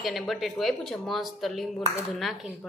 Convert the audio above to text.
અને બટેટું આપ્યું છે મસ્ત લીંબુ ને બધું નાખીને.